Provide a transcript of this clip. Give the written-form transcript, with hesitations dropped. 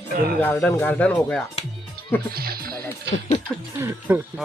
दिल garden garden हो गया.